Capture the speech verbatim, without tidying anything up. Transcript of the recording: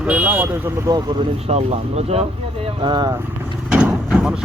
আলহামদুলিল্লাহ, আমাদের জন্য দোয়া করবেন ইনশাআল্লাহ, আমরা যেন হ্যাঁ মানুষ।